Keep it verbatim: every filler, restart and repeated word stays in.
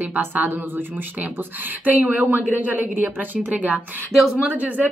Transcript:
Tem passado nos últimos tempos. Tenho eu uma grande alegria para te entregar. Deus manda dizer.